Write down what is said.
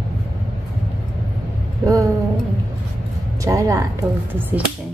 Trái lại rồi tôi xin.